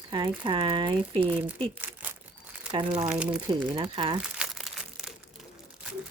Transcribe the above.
คล้ายๆฟิล์มติด กันรอยมือถือนะคะ